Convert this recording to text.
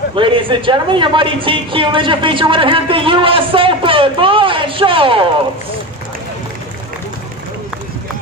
Ladies and gentlemen, your mighty TQ Midget feature winner here at the U.S. Open, Brian Schultz.